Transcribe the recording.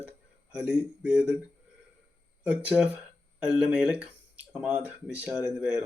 Hali, Beten, Achshaph, Allammelech, Amad, Mishal എന്നിവയായിരുന്നു.